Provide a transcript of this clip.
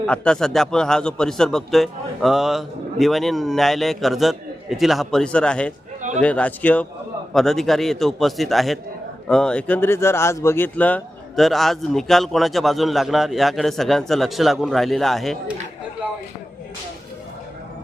आत्ता सध्या आपण हा जो परिसर बघतोय, दिवाणी न्यायालय कर्जत येथील हा परिसर आहे. सगळे राजकीय पदाधिकारी येथे उपस्थित आहेत. एकंदरीत जर आज बघितलं तर आज निकाल कोणाच्या बाजूने लागणार याकडे सगळ्यांचं लक्ष लागून राहिलेलं आहे.